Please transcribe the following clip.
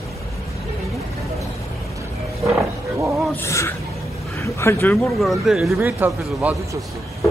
와, 씨. 아니, 절 모르고 가는데 엘리베이터 앞에서 마주쳤어.